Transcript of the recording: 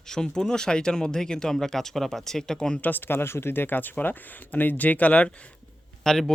সম্পূর্ণ শাড়িটার মধ্যেই কিন্তু আমরা কাজ করা পাচ্ছি, একটা কন্ট্রাস্ট কালার সুতি দিয়ে কাজ করা, মানে যে কালার শাড়ির।